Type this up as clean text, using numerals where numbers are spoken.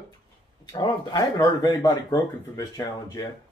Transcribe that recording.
I haven't heard of anybody croaking from this challenge yet.